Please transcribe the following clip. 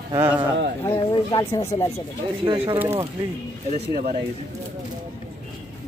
হ্যাঁ, ওই গাল ছেড়ে চলে আসছে। এটা সিনা বাড়াই গেছে।